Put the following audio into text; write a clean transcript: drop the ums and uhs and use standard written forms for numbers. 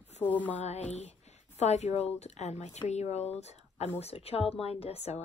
For my 5-year-old and my 3-year-old. I'm also a childminder, so